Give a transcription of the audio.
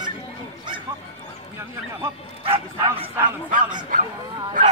Hopp. Mia, Mia, Mia, hopp. Slalom, Slalom, Slalom.